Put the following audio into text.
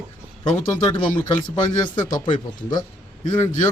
ప్రభుత్వంతో మమ్మల్ని కలిసి పనిచేస్తే తప్పు అయిపోతుందా? ఇది నేను జియో.